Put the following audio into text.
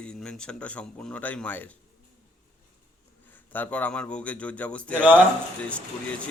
ইনভেনশনটা সম্পূর্ণটাই মায়ের। তারপর আমার বউকে জোর জবরদস্তি টেস্ট করিয়েছি।